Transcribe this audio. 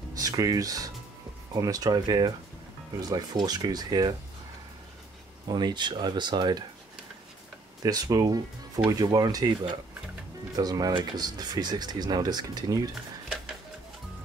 Screws on this drive here. There's like 4 screws here on each either side. This will void your warranty, but it doesn't matter because the 360 is now discontinued.